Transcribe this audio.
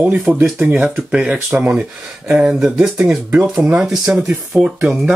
Only for this thing you have to pay extra money. And this thing is built from 1974 till